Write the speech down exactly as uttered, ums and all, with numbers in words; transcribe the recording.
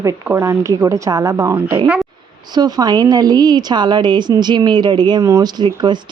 పెట్టుకోవడానికి కూడా చాలా బాగుంటాయి. సో ఫైనలీ చాలా డేస్ నుంచి మీరు అడిగే మోస్ట్ రిక్వెస్ట్.